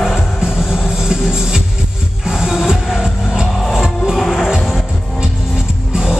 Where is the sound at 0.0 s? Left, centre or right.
Centre.